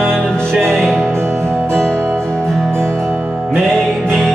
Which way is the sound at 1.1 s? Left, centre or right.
Right.